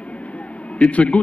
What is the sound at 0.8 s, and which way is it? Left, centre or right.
Speech, left.